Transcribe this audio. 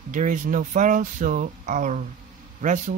There is no funnel, so our result.